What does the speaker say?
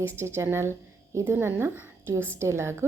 ST channel. ಇದು ನನ್ನ Tuesday ಲಾಗು.